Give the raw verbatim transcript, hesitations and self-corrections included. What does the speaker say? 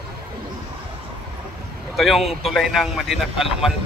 Ito yung tulay ng Madinat Al-Uman.